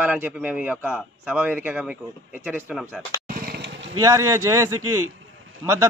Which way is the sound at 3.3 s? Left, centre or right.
Right.